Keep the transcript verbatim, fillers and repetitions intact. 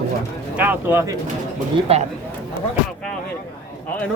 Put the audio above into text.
เก้าตัวพี่ เมื่อกี้แปด เก้าเก้าพี่เอาไอ้